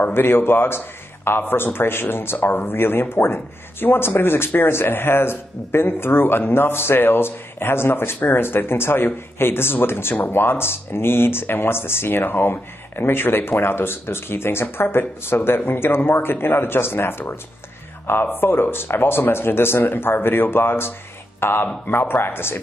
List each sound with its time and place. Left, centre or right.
0.0 s speech: left